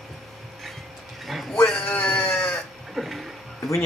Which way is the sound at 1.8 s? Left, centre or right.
Left.